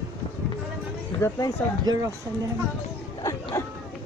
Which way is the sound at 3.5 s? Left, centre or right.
Left.